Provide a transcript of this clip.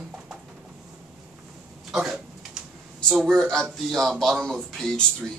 Okay, so we're at the bottom of page 3.